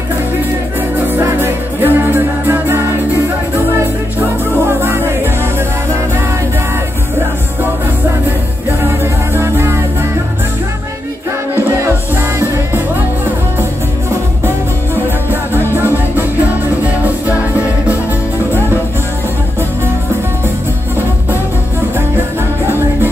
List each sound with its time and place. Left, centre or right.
1.0 s music: right
4.6 s music: right
8.8 s music: right
12.4 s music: right
15.5 s music: right